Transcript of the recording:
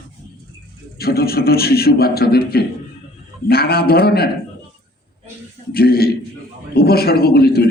ছোট ছোট শিশু বাচ্চাদেরকে নানা ধরনের যে উপসর্গগুলি তৈরি।